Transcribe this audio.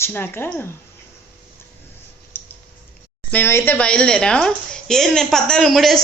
వచ్చినాక మేమైతే బయలుదేరాం. ఏం నేను 14 ముడేసి.